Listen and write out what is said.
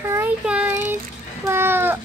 Hi guys. Well,